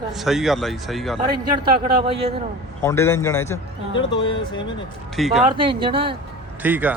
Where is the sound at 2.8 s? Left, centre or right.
Centre.